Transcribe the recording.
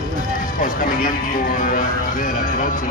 Of course, coming in for Vera.